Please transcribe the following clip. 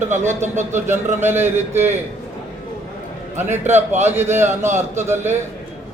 49 ಜನರ ಮೇಲೆ ಈ ರೀತಿ ಹನಿ ಟ್ರ್ಯಾಪ್ ಆಗಿದೆ ಅನ್ನೋ ಅರ್ಥದಲ್ಲಿ.